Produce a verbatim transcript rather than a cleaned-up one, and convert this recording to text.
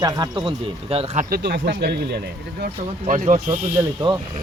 এটা খাটতো কোন দিন? এটা খাটলে তো পরিষ্কার গেলি না। জ্বর তুলে তো।